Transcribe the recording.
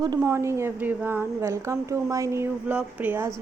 Good morning everyone, welcome to my new vlog Priya's.